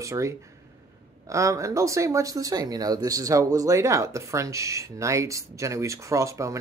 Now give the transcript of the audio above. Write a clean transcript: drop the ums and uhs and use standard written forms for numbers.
And they'll say much the same, you know, this is how it was laid out. The French knights, Genoese crossbowmen,